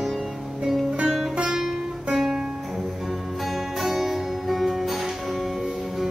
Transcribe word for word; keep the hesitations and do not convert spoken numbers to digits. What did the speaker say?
(no speech)